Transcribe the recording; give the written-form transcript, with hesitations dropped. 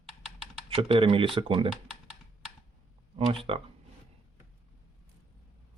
4 мілісекунди. Ось так.